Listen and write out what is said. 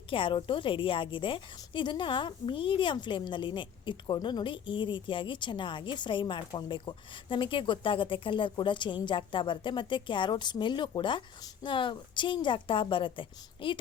Carrot ರೆಡಿಯಾಗಿದೆ. ಇದನ್ನು medium ಫ್ಲೇಮ್ನಲ್ಲಿನೇ ಇಟ್ಕೊಂಡು ನೋಡಿ ಈ ರೀತಿಯಾಗಿ ಚೆನ್ನಾಗಿ ಫ್ರೈ ಮಾಡ್ಕೊಳ್ಬೇಕು. ನಮಗೆ ಗೊತ್ತಾಗುತ್ತೆ ಕಲರ್ ಕೂಡ ಚೇಂಜ್ ಆಗ್ತಾ ಬರುತ್ತೆ ಮತ್ತು ಕ್ಯಾರೋಟ್ ಸ್ಮೆಲ್ಲು ಕೂಡ ಚೇಂಜ್ ಆಗ್ತಾ ಬರುತ್ತೆ. ಈ.